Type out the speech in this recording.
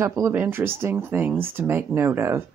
Couple of interesting things to make note of.